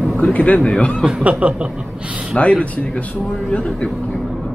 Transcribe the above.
그렇게 됐네요. 나이로 치니까 28대부터.